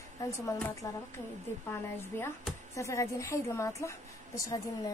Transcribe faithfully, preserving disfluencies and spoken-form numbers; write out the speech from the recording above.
هانتوما الماطله راه باقي dépannage بها. صافي غادي نحيد الماطله باش غادي.